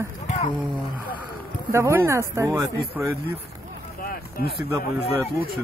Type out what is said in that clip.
Довольно остались? Бывает несправедлив, не всегда побеждает лучший.